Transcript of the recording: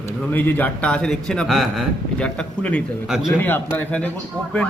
ধরুন এই যে জারটা আছে দেখছেন আপনি, হ্যাঁ। এই জারটা খুলে নিতে হবে। খুলে নিয়ে আপনার এখানে দেখুন ওপেন।